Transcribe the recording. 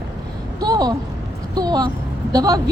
Того, хто давав.